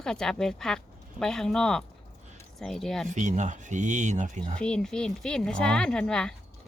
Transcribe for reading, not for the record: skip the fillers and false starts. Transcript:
ก็จะเอาไปพักไว้ข้างนอก ใส่เดือน Fina, fina, fina. Fin fin fin พะซานเพิ่นว่า